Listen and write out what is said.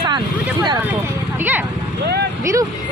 सीधा रखो, ठीक है वीरू।